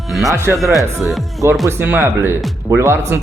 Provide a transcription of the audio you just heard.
Наші адреси: корпусні меблі, бульвар.